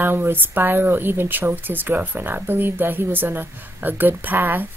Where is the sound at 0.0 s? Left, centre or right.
Right.